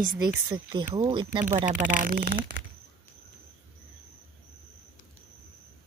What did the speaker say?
देख सकते हो इतना बड़ा बड़ा भी है।